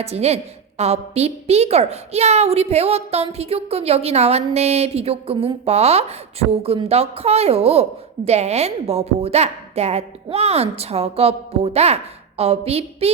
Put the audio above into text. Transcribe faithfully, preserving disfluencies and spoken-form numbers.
강아지는 a bit bigger. 야, 우리 배웠던 비교급 여기 나왔네. 비교급 문법. 조금 더 커요. Than 뭐보다? That one 저것보다 a bit.